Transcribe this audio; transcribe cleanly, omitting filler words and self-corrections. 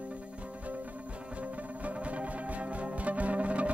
(no speech)